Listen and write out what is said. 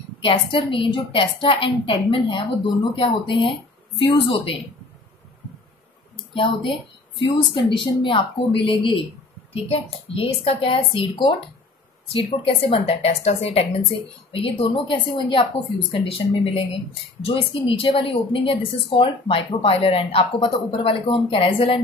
Castor में जो टेस्टा and tegmen है वो दोनों क्या होते हैं, फ्यूज होते हैं। क्या होते हैं, फ्यूज कंडीशन में आपको मिलेंगे, ठीक है। ये इसका क्या है, seed coat. Seed coat कैसे बनता है, टेस्टा से, टेगमेन से। और ये दोनों कैसे होंगे, आपको फ्यूज कंडीशन में मिलेंगे। जो इसकी नीचे वाली ओपनिंग है, this is called micropylar end. आपको पता ऊपर वाले को हम कैरेजल एंड।